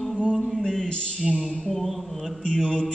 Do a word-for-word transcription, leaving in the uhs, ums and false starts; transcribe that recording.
阮的心肝著。